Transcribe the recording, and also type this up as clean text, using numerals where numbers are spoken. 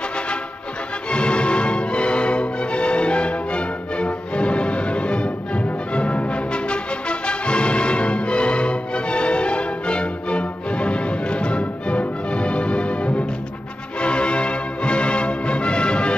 (no speech)